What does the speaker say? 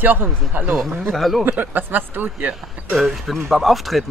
Jochimsen, hallo. Hallo. Was machst du hier? Ich bin beim Auftreten.